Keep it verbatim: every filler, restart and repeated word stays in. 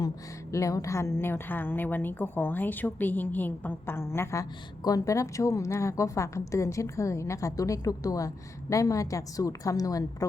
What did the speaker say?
แล้วทันแนวทางในวันนี้ก็ขอให้โชคดีเฮงๆ ปังๆนะคะ ก่อนไปรับชมนะคะ ก็ฝากคำเตือนเช่นเคยนะคะ ตัวเลขทุกตัวได้มาจากสูตรคำนวณโปร